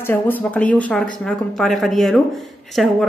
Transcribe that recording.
حتى هو سبق ليا وشاركت معكم الطريقة ديالو، حتى هو.